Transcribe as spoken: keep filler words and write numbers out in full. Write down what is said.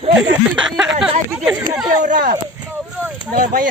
இந்த பையன்.